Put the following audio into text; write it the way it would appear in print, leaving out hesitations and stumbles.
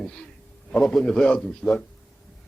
Arapların yatağa yatırmışlar.